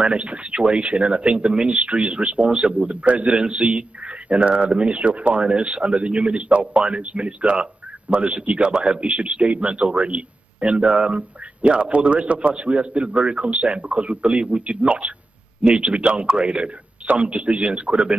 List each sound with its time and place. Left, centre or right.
0.0 s speech: right